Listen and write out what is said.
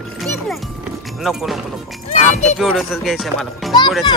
नको नको नको, आमच्या पिवड्याच घ्यायचं मला, फक्त पिवड्याचं.